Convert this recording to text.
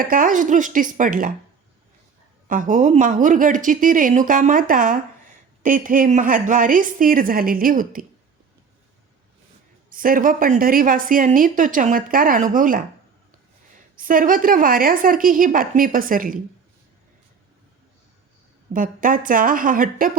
प्रकाश दृष्टीस पडला. अहो, माहूरगडची ती रेणुका माता तेथे महाद्वारी स्थिर झालेली होती. सर्व पंढरीवासियांनी तो चमत्कार अनुभवला. सर्वत्र वाऱ्यासारखी ही बातमी पसरली. भक्ताचा हा हट्ट.